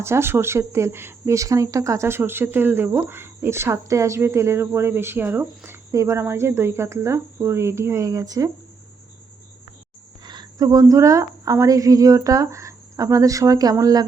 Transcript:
কাঁচা সর্ষের তেল, বেশ খানিকটা কাঁচা সর্ষের তেল দেবো, এর স্বাদটাই আসবে তেলের উপরে বেশি আরও। তো এবার আমার যে দই কাতলা পুরো রেডি হয়ে গেছে। তো বন্ধুরা, আমার এই ভিডিওটা আপনাদের সবাই কেমন লাগলো?